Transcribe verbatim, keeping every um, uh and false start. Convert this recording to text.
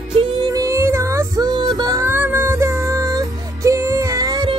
君のそばまで消える。